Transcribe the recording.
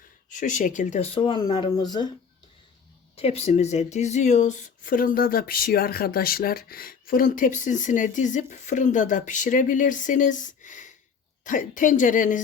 Şu şekilde soğanlarımızı tepsimize diziyoruz. Fırında da pişiyor arkadaşlar. Fırın tepsisine dizip fırında da pişirebilirsiniz. Tencereniz.